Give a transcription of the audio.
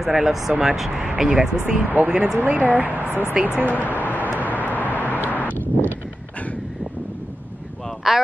That I love so much, and you guys will see what we're gonna do later, so stay tuned. Wow. All